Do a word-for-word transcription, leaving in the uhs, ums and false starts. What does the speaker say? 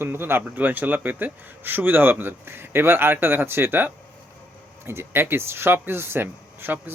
নতুন আপডেটগুলো ইনশাল্লাহ পেতে সুবিধা হবে আপনাদের। এবার আরেকটা দেখাচ্ছি, এটা এই যে একই, সব কিছু সেম, সব কিছু।